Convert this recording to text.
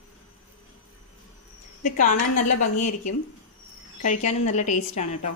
ഇത് കാണാൻ നല്ല ഭംഗിയായിരിക്കും, കഴിക്കാനും നല്ല ടേസ്റ്റാണ് കേട്ടോ.